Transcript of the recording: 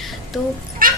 तो।